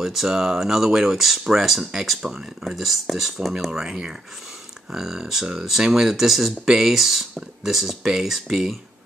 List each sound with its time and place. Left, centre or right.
0.0 s speech: centre
2.8 s speech: centre
3.8 s speech: centre